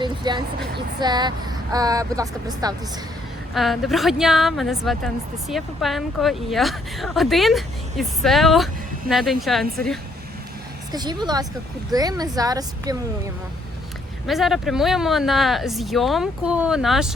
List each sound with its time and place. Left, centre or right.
0.0 s speech: centre
3.5 s a woman's voice: centre
10.9 s speech: centre
14.3 s a woman's voice: centre